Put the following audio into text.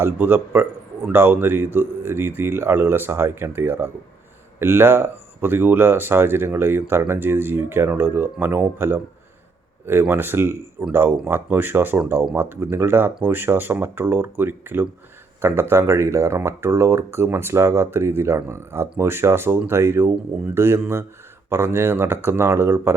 അത്ഭുതം ഉണ്ടാവുന്ന രീതിയിൽ ആളുകളെ സഹായിക്കാൻ തയ്യാറാകും. എല്ലാ പ്രതികൂല സാഹചര്യങ്ങളെയും തരണം ചെയ്ത് ജീവിക്കാനുള്ളൊരു മനോബലം മനസ്സിൽ ഉണ്ടാവും, ആത്മവിശ്വാസം ഉണ്ടാവും. നിങ്ങളുടെ ആത്മവിശ്വാസം മറ്റുള്ളവർക്കൊരിക്കലും കണ്ടെത്താൻ കഴിയില്ല. കാരണം മറ്റുള്ളവർക്ക് മനസ്സിലാകാത്ത രീതിയിലാണ്. ആത്മവിശ്വാസവും ധൈര്യവും ഉണ്ട് എന്ന് പറഞ്ഞ് നടക്കുന്ന ആളുകൾ.